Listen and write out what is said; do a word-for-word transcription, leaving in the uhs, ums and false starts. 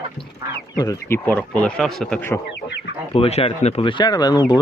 Може, такий порох полишався, так що повечеряти не повечеряли, ну бо.